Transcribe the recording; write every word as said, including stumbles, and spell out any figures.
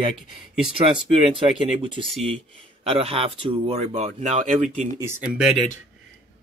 It's transparent, so I can able to see. I don't have to worry about. Now everything is embedded.